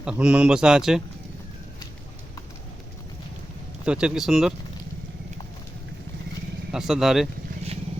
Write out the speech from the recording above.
আর হনুমান বসা আছে, দেখতে পাচ্ছেন কি সুন্দর রাস্তার ধারে।